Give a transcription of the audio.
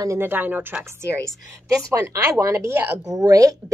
In the Dinotrux series. This one, I want to be a great